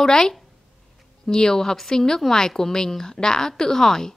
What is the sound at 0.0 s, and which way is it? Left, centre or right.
A woman's voice, centre.